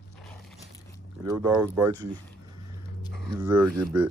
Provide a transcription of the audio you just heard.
If your dogs bite you, you deserve to get bit.